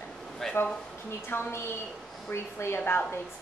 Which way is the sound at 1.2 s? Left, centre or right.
Left.